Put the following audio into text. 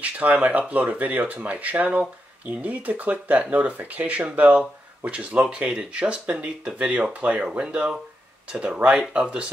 Each time I upload a video to my channel, you need to click that notification bell, which is located just beneath the video player window to the right of the